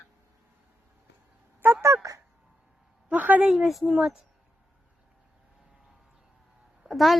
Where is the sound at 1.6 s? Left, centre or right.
Right.